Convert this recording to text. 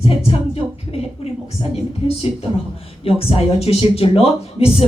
새창조교회 우리 목사님이 될 수 있도록 역사하여 주실 줄로 믿습니다.